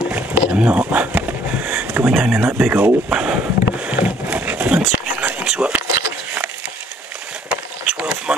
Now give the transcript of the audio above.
I'm not going down in that big hole and turning that into a 12-month.